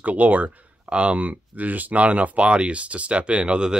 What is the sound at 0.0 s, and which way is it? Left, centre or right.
Speech, right.